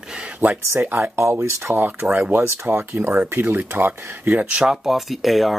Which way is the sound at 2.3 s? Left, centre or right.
Right.